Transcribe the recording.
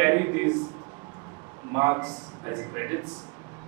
Carry these marks as credits.